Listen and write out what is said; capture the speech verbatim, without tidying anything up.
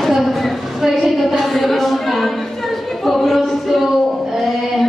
To, słuchajcie, to tak wygląda. Po prostu... E,